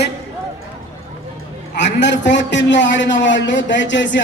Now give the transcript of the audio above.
Under 14 లో ఆడిన వాళ్ళు దయచేసి.